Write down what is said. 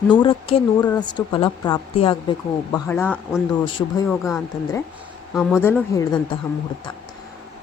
100ಕ್ಕೆ 100ರಷ್ಟು ಫಲ ಪ್ರಾಪ್ತಿಯಾಗಬೇಕು, ಬಹಳ ಒಂದು ಶುಭಯೋಗ ಅಂತಂದರೆ ಮೊದಲು ಹೇಳಿದಂತಹ ಮುಹೂರ್ತ.